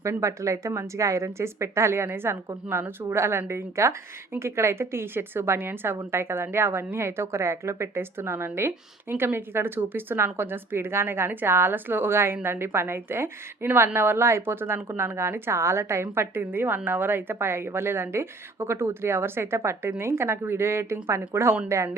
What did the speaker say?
Husband బట్టలు అయితే మంచిగా ఐరన్ చేసి పెట్టాలి అనేసి అనుకుంటున్నాను. చూడాలండి ఇంకా. ఇంక ఇక్కడైతే T shirts, banians అవి ఉంటాయి కదండీ! అవన్నీ అయితే ఒక ర్యాక్లో పెట్టేస్తున్నానండి. ఇంకా మీకు ఇక్కడ చూపిస్తున్నాను కొంచెం స్పీడ్గానే కానీ చాలా స్లోగా అయిందండి పనైతే. నేను 1 అవర్లో అయిపోతుంది అనుకున్నాను కానీ చాలా టైం పట్టింది. 1 అవర్ అయితే ఇవ్వలేదండి. ఒక 2-3 అవర్స్ అయితే పట్టింది. ఇంకా నాకు వీడియో ఎడిటింగ్ పని కూడా ఉండే అండి.